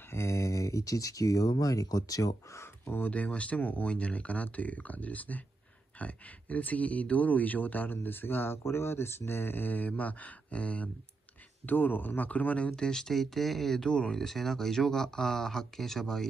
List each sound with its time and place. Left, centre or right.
0.1 s a sound: left
2.8 s speech: left
3.1 s speech: left
11.6 s speech: left
12.7 s speech: centre
13.8 s speech: left
14.1 s speech: centre